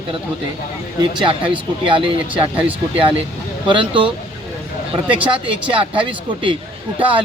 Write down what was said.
करत होते, 128 कोटी आले, 128 कोटी आले, परंतु प्रत्यक्षात 128 कोटी कुठं आले?